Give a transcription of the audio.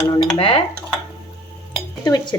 நம்ம எடுத்து வச்சு.